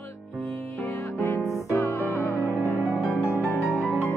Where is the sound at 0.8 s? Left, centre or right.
Left.